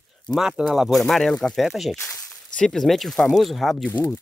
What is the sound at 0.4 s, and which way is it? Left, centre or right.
Speech, centre.